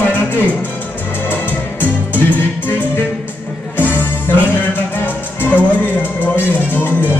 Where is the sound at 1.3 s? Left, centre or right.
Left.